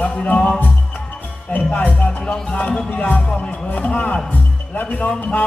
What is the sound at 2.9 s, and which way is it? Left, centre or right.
Speech, left.